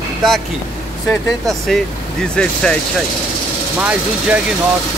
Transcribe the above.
Tá aqui, 70C17 aí. Mais um diagnóstico.